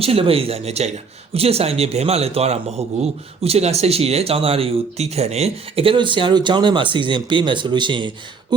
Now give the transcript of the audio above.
ချစ်လက်ဖက်ရည်ဆိုင်ပဲကြိုက်တာ။ဦးချစ်ဆိုင်ပြင်ဘယ်မှလည်းသွားတာမဟုတ်ဘူး။ဦးချစ်ကစိတ်ရှိတယ်ကျောင်းသားတွေကိုတီးခံတယ်အကယ်လို့ဆရာတို့ကျောင်းထဲမှာစီစဉ်ပေးမယ်ဆိုလို့ရှိရင်။